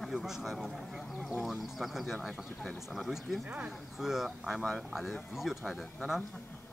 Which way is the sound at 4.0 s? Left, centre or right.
Centre.